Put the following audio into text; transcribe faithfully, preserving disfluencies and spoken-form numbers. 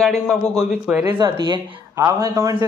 Regarding में आपको कोई भी क्वेरीज आती है आप हमें कमेंट।